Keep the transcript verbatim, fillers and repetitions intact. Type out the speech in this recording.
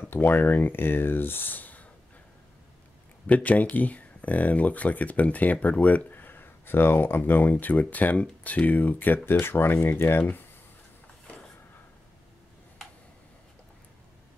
The wiring is a bit janky and looks like it's been tampered with. So I'm going to attempt to get this running again.